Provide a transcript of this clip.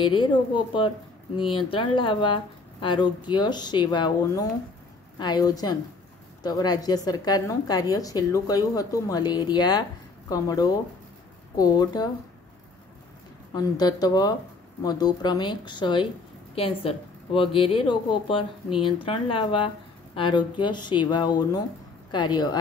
વગેરે રોગો પર નિયંત્રણ લાવવા આરોગ્ય સેવાઓનું આયોજન. તો રાજ્ય સરકારનું કાર્ય છેલ્લું કયું હતું? મલેરિયા, કમળો, કોઢ, અંધત્વ, મધુપ્રમેહ, ક્ષય, કેન્સર વગેરે રોગો પર નિયંત્રણ લાવવા આરોગ્ય સેવાઓનું કાર્ય.